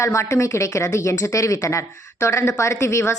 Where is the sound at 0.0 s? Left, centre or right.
Left.